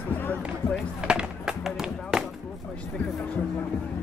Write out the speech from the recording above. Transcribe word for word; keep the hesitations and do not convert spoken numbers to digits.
Was perfectly placed, letting it bounce off a little too much thicker than going in.